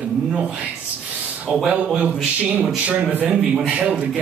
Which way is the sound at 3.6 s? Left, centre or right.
Centre.